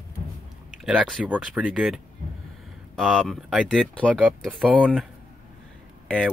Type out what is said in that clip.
It actually works pretty good. I did plug up the phone, and